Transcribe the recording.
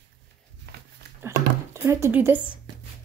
Do I have to do this?